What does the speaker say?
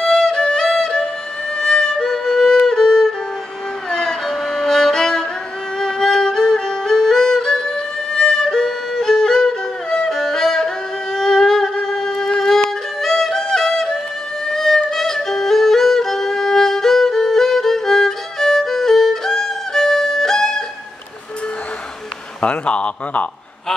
很好，很好。